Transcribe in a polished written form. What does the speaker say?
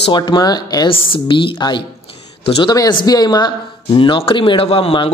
શોર્ટમાં SBI. તો જો તમે એસબીઆઈમાં નોકરી મેળવવા માંગો.